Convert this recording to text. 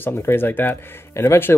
Something crazy like that. And eventually